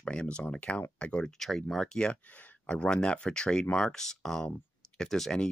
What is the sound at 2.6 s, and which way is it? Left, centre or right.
Speech, left.